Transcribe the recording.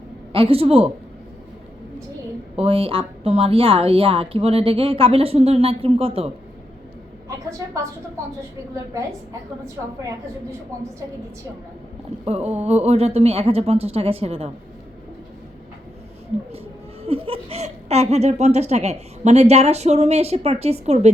এক খুশবু। জি। ওই তোমার ইয়া ইয়া কি বলে এটাকে, কাবিলা সুন্দরী নাইট ক্রিম কত? 1550 রেগুলার প্রাইস, এখন হচ্ছে অফার 1250 টাকা দিচ্ছি আমরা। ওইটা তুমি 1050 টাকায় ছেড়ে দাও। 1050 টাকায়, মানে যারা শোরুমে এসে পারচেজ করবে।